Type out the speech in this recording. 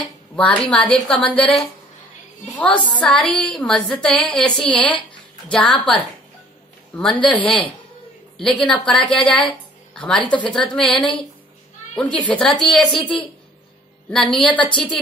वहां भी महादेव का मंदिर है। बहुत सारी मस्जिदें ऐसी हैं जहां पर मंदिर हैं, लेकिन अब करा क्या जाए, हमारी तो फितरत में है नहीं, उनकी फितरत ही ऐसी थी, ना नीयत अच्छी थी।